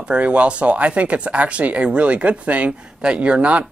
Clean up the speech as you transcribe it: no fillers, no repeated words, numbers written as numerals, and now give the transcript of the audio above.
Very well. So I think it's actually a really good thing that you're not